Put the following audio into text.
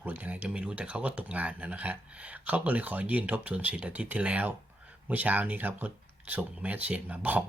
หล่นยังไงก็ไม่รู้แต่เขาก็ตกงานนะครับเขาก็เลยขอยื่นทบทวนสิทธิ์อาทิตย์ที่แล้ว เมื่อเช้านี้ครับเขาส่ง message มาบอก